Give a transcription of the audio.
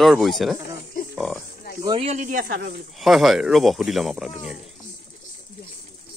চাদৰ বৈছে নে? হয়। গৰিয়লি দিয়া চাদৰ বুলি। হয়, ৰ'ব, সুধি ল'ম আপোনাক ধুনীয়াকৈ।